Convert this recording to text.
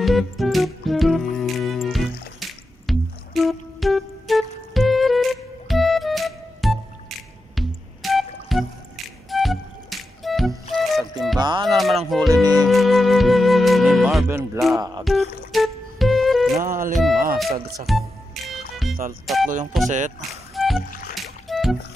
Sagtimba na naman ang huli ni Marvin Vlog. Na lima, tatlo yung puset.